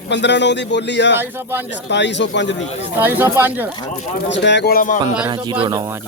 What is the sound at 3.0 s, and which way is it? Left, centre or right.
Speech, centre.